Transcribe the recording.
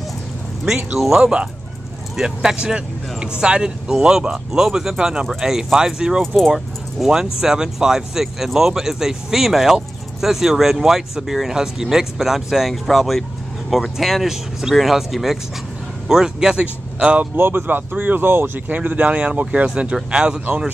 Meet Loba, the affectionate, excited Loba. Loba's impound number A5041756. And Loba is a female. It says here red and white Siberian Husky mix, but I'm saying it's probably more of a tannish Siberian Husky mix. We're guessing Loba's about 3 years old. She came to the Downey Animal Care Center as an owner's